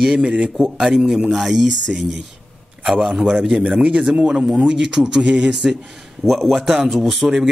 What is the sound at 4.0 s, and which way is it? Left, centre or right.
Speech, right.